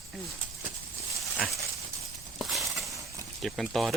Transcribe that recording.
เออ อ่ะ เก็บกันต่อเด้อ